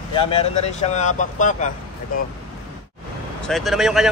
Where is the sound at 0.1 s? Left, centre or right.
Left.